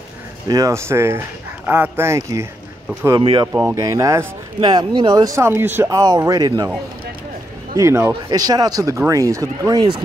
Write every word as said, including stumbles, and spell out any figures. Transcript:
You know what I'm saying? I thank you for putting me up on game. Now, it's, now you know, it's something you should already know. You know, and shout out to the Greens, because the Greens